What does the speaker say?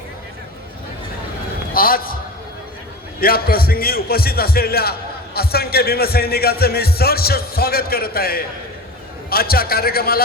आज या प्रसंगी उपस्थित असलेल्या असंख्य भीमसैनिकाचं मी सहर्ष स्वागत करत आहे. आजच्या कार्यक्रमाला.